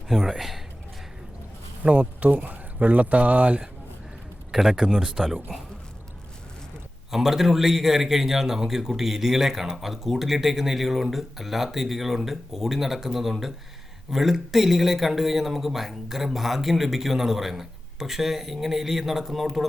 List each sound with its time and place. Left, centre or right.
0.1 s a man's voice: centre
1.8 s speech: right
4.5 s speech: centre
7.1 s a man's voice: centre